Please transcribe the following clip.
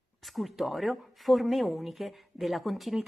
Scultoreo, forme uniche della continuità.